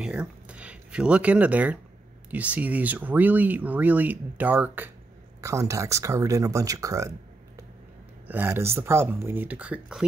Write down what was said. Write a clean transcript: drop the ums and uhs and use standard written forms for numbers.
Here. If you look into there, you see these really, really dark contacts covered in a bunch of crud. That is the problem. We need to clean.